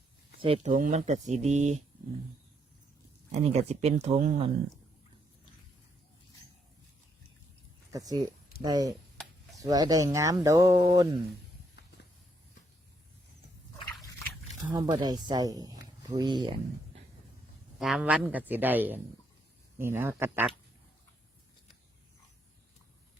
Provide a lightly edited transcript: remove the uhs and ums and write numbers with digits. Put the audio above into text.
ใส่ถุงมันก็สิดี อันนี้ก็สิเป็นถุงมัน ก็สิได้สวยได้งามโดน เฮาบ่ได้ใส่ปุ๋ยอัน 3 วันก็สิได้อัน นี่นะ กระตัก